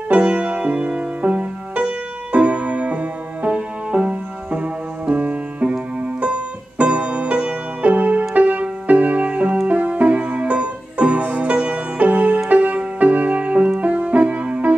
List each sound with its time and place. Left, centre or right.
0.1 s music: right
6.8 s music: right
13.7 s keyboard: right